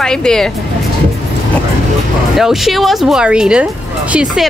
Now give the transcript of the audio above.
There. No, she was worried. She said